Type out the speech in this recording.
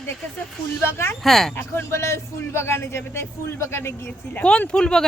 দেখেছে ফুল বাগান। হ্যাঁ। এখন বলে ওই ফুল বাগানে যাবে, তাই ফুল বাগানে গিয়েছিলাম। কোন ফুল বাগান?